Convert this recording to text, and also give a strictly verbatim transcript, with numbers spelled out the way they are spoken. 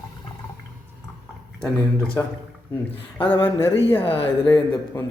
தண்ணி நின்றுச்சா? ம் அந்த மாதிரி நிறையா இதில் இந்த.